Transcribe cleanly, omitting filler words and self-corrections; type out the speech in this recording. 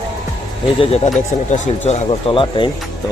এই যে যেটা দেখছেন এটা শিলচর আগরতলা ট্রেন। তো।